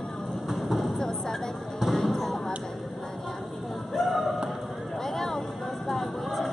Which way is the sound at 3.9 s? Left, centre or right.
Centre.